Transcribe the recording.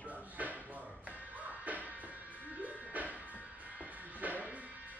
Santa Clara.